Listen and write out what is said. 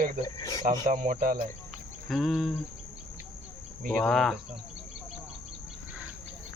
एकदा थांब थांब, मोठा आलाय. मी घेतो वा. मोठाच, थांब.